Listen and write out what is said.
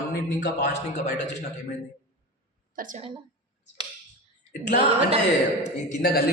అన్నింటిని ఇంకా పాస్ట్ ఇంకా బయట వచ్చేసి నాకు ఏమైంది? పరిచయమైందా? ఎట్లా అంటే ఈ కింద గల్లీ.